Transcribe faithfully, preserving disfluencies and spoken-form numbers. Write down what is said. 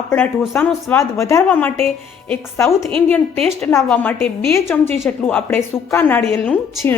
આપણા ઢોસાનો સ્વાદ વધારવા માટે, એક south Indian test લાવવા માટે બે ચમચી જેટલું આપણે સૂકા નારિયેલનું છીણ.